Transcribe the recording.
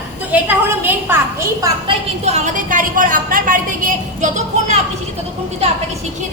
তো এটা হলো মেন পাক। এই পাকটাই কিন্তু আমাদের কারিগর আপনার বাড়িতে গিয়ে যতক্ষণ না আপনি শিখে ততক্ষণ কিন্তু আপনাকে শিখিয়ে।